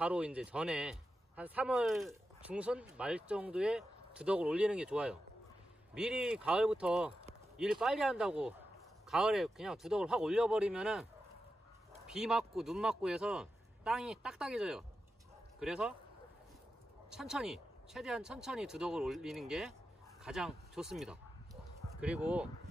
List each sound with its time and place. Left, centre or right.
0.0 s speech: centre
12.1 s speech: centre
17.1 s speech: centre